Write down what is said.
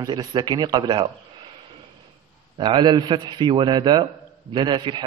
إلى الساكن قبلها. على الفتح في ونادى لنا في.